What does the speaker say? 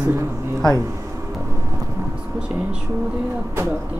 するので、はい。少し炎症でだったら。